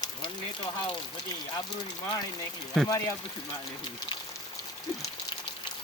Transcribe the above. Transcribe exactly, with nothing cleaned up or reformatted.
વનની તો હાવ બધી આબરૂની માણી નાખી, અમારી આબરૂની માણી.